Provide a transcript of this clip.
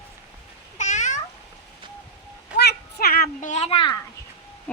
দাও। আচ্ছা, বেড়া।